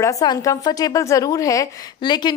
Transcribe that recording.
थोड़ा सा अनकंफर्टेबल ज़रूर है, लेकिन।